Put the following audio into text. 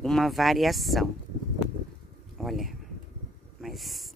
Uma variação. Olha, mas.